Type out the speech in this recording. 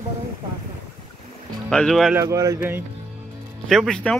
Faz o L agora e vem. Tem um bicho, tem um.